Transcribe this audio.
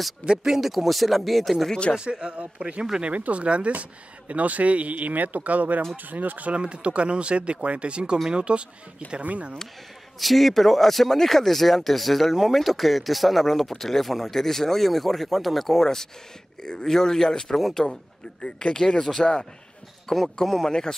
Depende cómo esté el ambiente, mi Richard. Ser, por ejemplo, en eventos grandes, no sé, y me ha tocado ver a muchos sonidos que solamente tocan un set de 45 minutos y terminan, ¿no? Sí, pero se maneja desde antes, desde el momento que te están hablando por teléfono y te dicen, oye, mi Jorge, ¿cuánto me cobras? Yo ya les pregunto, ¿qué quieres? O sea, ¿cómo manejas?